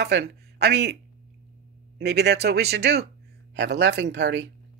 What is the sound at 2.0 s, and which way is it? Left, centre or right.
Speech, right.